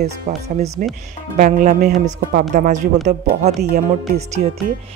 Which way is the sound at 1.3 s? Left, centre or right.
Right.